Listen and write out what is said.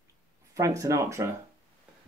Frank Sinatra.